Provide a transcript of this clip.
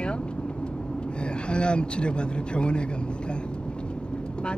네, 항암 치료받으러 병원에 갑니다.